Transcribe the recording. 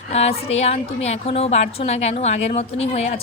শ্রেয়ান তুমি এখনও বাড়ছো না কেন, আগের মতনই হয়ে আছো।